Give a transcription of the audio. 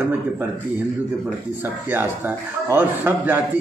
धर्म के प्रति, हिंदू के प्रति सबकी आस्था है और सब जाति।